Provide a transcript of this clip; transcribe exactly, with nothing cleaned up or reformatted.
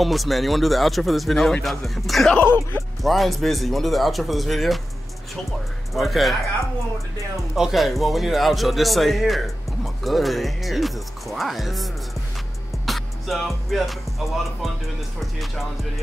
Homeless man, you wanna do the outro for this video? No, he doesn't. No. Ryan's busy. You wanna do the outro for this video? Sure. Okay. I, I'm one with the damn. Okay, well, we need an outro. Just say. Hair. Oh my god. Jesus Christ. Mm. So, we have a lot of fun doing this tortilla challenge video.